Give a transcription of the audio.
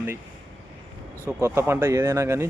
So కొత్త పంట ఏదైనా కానీ.